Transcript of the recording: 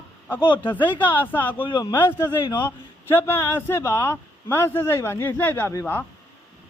အကိုတစိတ်ကအစအကိုကြီးတို့ mask တစိတ်နော်ဂျပန်အစစ်ပါ mask တစိတ်ပါညလှည့်ပြပေးပါ။